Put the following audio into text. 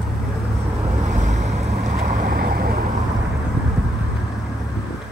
(no speech)